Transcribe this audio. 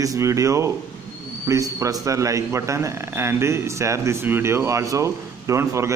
This video, please press the like button and share this video. Also, don't forget.